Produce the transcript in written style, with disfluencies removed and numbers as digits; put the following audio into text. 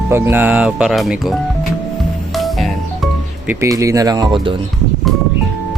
Pag naparami ko. Yan. Pipili na lang ako doon.